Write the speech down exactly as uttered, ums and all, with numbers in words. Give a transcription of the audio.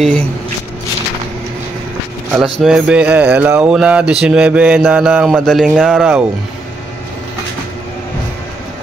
Alas nuwebe, eh, alauna, diecinueve na ng madaling araw.